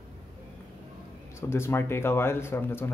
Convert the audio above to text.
So this might take a while, so I'm just gonna